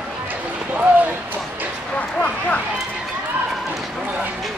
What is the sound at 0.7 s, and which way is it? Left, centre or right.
Speech, right.